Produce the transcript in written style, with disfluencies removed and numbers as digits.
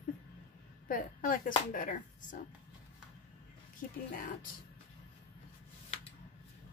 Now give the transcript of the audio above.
But I like this one better, so keeping that.